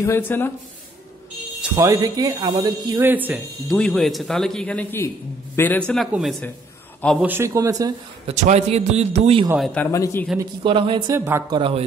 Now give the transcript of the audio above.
হয়েছে না? 6 থেকে আমাদের কি হয়েছে? 2 হয়েছে। তাহলে কি এখানে কি বেড়েছে না কমেছে? অবশ্যই কমেছে। তো 6 থেকে 2 2 হয়, তার মানে কি এখানে কি করা হয়েছে? ভাগ করা হয়েছে।